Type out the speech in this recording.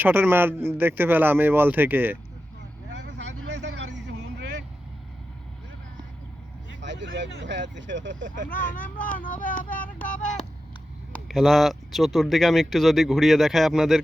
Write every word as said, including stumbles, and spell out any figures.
শটের মার দেখতে পেলাম এই বল থেকে। খেলা চতুর্দিকে আমি একটু যদি ঘুরিয়ে দেখাই আপনাদের।